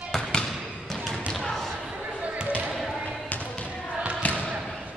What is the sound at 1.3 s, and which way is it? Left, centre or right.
Slam, centre.